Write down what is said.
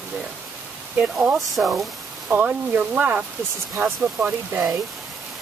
There. It also, on your left, this is Passamaquoddy Bay.